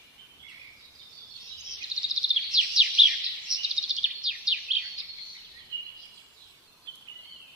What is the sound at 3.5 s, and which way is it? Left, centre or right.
Bird vocalization, centre.